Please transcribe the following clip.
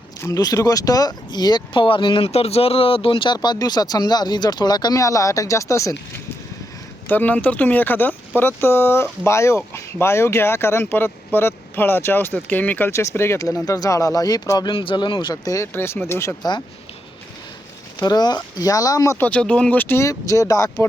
दुसरी गोष्ट, एक फवारणीनंतर जर 2, 4, 5 दिवसात समजा रिझल्ट थोडा कमी आला, अटॅक जास्त असेल, तर नंतर तुम्ही एखादं परत बायो घ्या, कारण परत परत फळाच्या अवस्थेत केमिकलचे स्प्रे घेतल्यानंतर झाडालाही प्रॉब्लेम जलन होऊ शकते, ट्रेसमध्ये येऊ शकता. तर याला महत्त्वाच्या दोन गोष्टी, जे डाग पड.